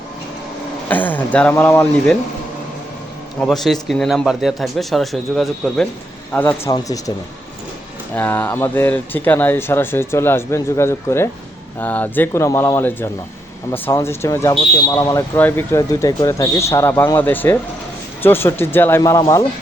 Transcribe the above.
যারা মালামাল নেবেন অবশ্যই স্ক্রিনে নাম্বার দেওয়া থাকবে, সরাসরি যোগাযোগ করবেন আজাদ সাউন্ড সিস্টেমে। আমাদের ঠিকানায় সরাসরি চলে আসবেন যোগাযোগ করে যে কোনো মালামালের জন্য। আমরা সাউন্ড সিস্টেমে যাবতীয় মালামালের ক্রয় বিক্রয় দুইটাই করে থাকি। সারা বাংলাদেশে 64 জেলায় মালামাল।